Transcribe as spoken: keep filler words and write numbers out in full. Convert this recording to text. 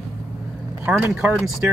Harman Kardon stereo.